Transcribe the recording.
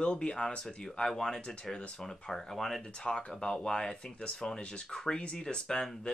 Will be honest with you, I wanted to tear this phone apart. I wanted to talk about why I think this phone is just crazy to spend